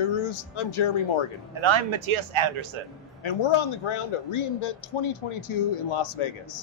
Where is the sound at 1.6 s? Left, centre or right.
Right.